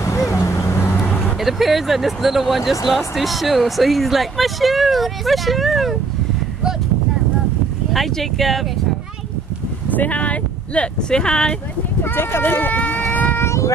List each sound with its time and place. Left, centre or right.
0.0 s vehicle: left
0.9 s vehicle: left
1.4 s speech: centre
7.9 s speech: centre
9.8 s speech: left; by 11.5 s centre
12.0 s a sound: left
13.4 s child singing: left